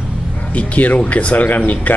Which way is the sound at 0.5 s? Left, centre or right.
Left.